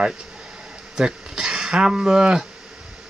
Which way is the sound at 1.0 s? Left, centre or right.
Centre.